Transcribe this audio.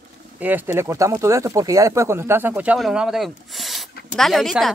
Le cortamos todo esto porque ya después cuando están sancochados los vamos a tener. Dale ahorita.